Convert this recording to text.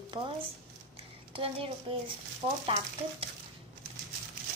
Papers, 20 rupees per packet.